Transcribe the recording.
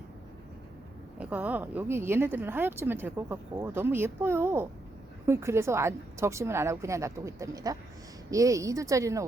얘가 여기 얘네들은 하엽지면 될 것 같고 너무 예뻐요. 그래서 적심은 안 하고 그냥 놔두고 있답니다. 얘 2두짜리는.